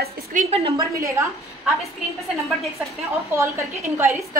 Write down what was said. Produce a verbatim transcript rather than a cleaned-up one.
Screen पर number मिलेगा, आप स्क्रीन पर से नंबर देख सकते हैं और कॉल करके इंक्वायरीज।